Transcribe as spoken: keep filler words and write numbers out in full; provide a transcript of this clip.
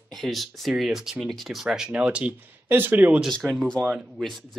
His theory of communicative rationality. In this video, we'll just go ahead and move on with the